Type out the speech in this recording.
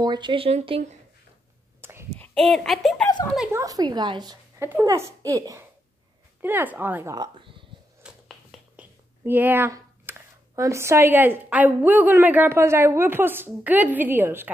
Porch or something. And I think that's all I got for you guys. I think that's it. I think that's all I got. Yeah. I'm sorry, guys. I will go to my grandpa's. I will post good videos, guys.